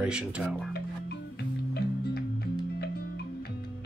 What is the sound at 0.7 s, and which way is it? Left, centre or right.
Music, left.